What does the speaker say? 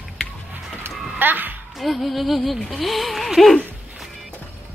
Ah.